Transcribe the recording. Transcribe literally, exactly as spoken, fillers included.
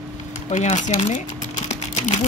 और यहाँ से हमने।